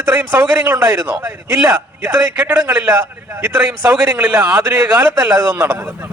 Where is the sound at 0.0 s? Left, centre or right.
Right.